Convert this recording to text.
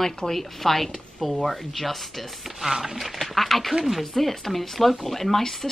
Likely fight for justice. I couldn't resist. I mean, it's local, and my